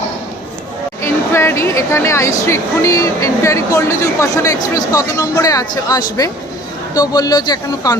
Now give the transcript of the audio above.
Enquiry, এখানে আয়ুশ্রী এক্ষুনি enquiry করলো যে উপাসনা এক্সপ্রেস কত নম্বরে আছে আসবে, তো বললো যে এখনো।